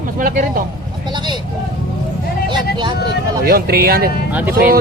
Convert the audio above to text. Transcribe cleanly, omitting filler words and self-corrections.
Mas malaki rin to. Mas malaki. Ayan, 300. O yun, 300. Ah, depende. So,